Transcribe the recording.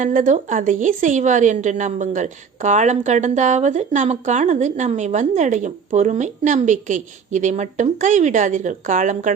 நல்லதோ அதையே செய்வார் என்று நம்புங்கள். காலம் கடந்தாவது நமக்கானது நம்மை வந்தடையும். பொறுமை, நம்பிக்கை, இதை மட்டும் கைவிடாதீர்கள். காலம்.